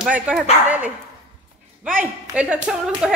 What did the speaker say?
Vai, corre atrás dele. Vai, ele tá te chamando pra correr.